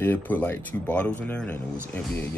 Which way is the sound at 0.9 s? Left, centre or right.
Centre.